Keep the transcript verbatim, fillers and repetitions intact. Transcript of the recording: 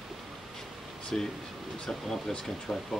C'est, ça prend presque un tripod.